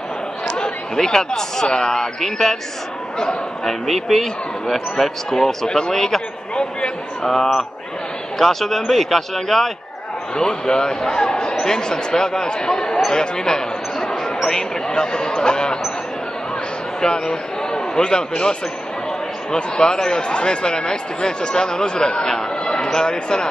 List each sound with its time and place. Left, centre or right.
0.9 s speech: centre
2.1 s speech: centre
3.6 s speech: centre
8.4 s speech: centre
10.3 s speech: left
14.9 s speech: left
17.0 s a man's voice: left